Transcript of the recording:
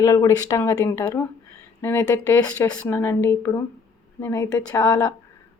పిల్లలు కూడా ఇష్టంగా తింటారు. నేనైతే టేస్ట్ చేస్తున్నానండి ఇప్పుడు. నేనైతే చాలా.